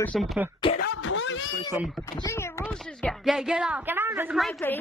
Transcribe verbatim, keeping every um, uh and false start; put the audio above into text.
Some. Get up, please! Some. Dang it, Rose is gone. Yeah, get up. Get out of the crazy.